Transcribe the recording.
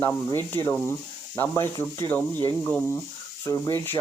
நம் வீட்டிலும் நம்மை சுற்றிலும் எங்கும் சுபீட்ச.